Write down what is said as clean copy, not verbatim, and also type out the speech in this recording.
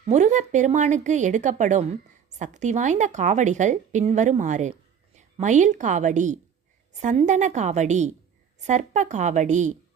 முருகப்பெருமானுக்கு எடுக்கப்படும் சக்தி வாய்ந்த காவடிகள் பின்வருமாறு: மயில் காவடி, சந்தன காவடி, சர்ப்ப காவடி.